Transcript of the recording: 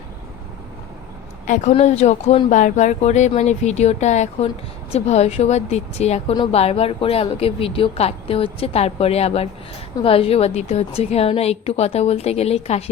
এখনও যখন বারবার করে মানে ভিডিওটা এখন যে ভয়েস ওভার দিচ্ছি, এখনও বারবার করে আমাকে ভিডিও কাটতে হচ্ছে, তারপরে আবার ভয়েস ওভার দিতে হচ্ছে, কেননা একটু কথা বলতে গেলেই কাশি।